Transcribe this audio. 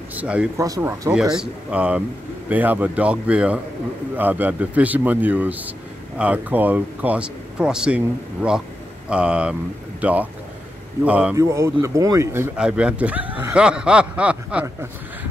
Crossing Rocks, okay. Yes, they have a dock there that the fishermen use called Crossing Rock Dock. You were out in the boonies. I went to.